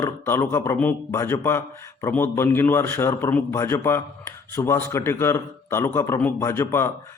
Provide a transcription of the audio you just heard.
तालुका प्रमुख भाजपा, प्रमोद बनगिनवार, शहर प्रमुख भाजपा, सुभाष कटेकर, तालुका प्रमुख भाजपा.